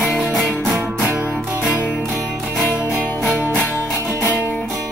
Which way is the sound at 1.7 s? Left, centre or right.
Right.